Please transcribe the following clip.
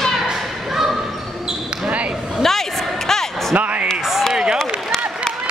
Nice. Nice cut. Nice. There you go.